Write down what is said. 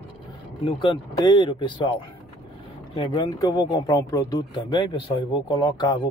No canteiro, pessoal. Lembrando que eu vou comprar um produto também, pessoal, e vou colocar, vou